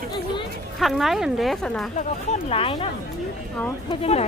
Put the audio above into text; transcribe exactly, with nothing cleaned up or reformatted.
ข้างในอันเดสนะ แล้วก็คนหลายนะ เอาเฮ็ดจังได